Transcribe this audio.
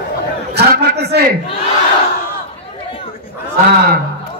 খারাপ লাগতেছে? হ্যাঁ।